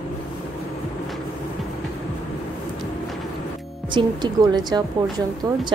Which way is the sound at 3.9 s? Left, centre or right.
Centre.